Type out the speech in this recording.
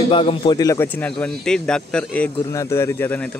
విభాగం పోటీలకు వచ్చినటువంటి డాక్టర్ ఏ గురునాథ్ గారి జతనైతే.